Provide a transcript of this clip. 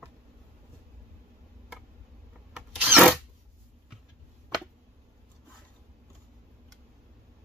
(no speech)